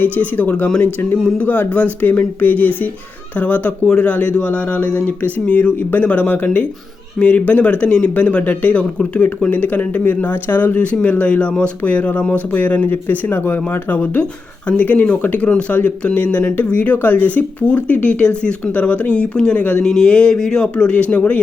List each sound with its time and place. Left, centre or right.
0.0 s speech: left